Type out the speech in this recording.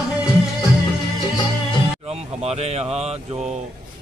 हमारे यहाँ जो।